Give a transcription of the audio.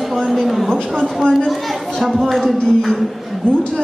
Freundinnen und Boxsportfreunde, ich habe heute die gute